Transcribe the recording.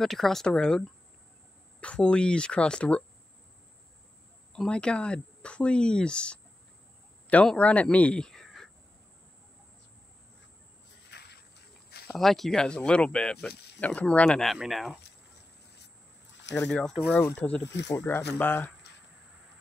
About to cross the road. Please cross the road. Oh my god, please. Don't run at me. I like you guys a little bit, but don't come running at me now. I gotta get off the road because of the people driving by.